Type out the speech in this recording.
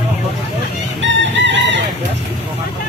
(no speech)